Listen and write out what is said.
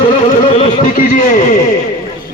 चलो, चलो, कुस्ती कीजिए.